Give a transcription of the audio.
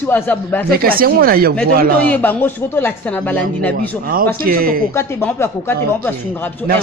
Aza Mais kasi yango wana ya mais tolingi toyeba yango sikoyo, tolakisa na balandi na biso, parce que biso tokoka te, bango mpe bakoka te, bango mpe basungaka biso.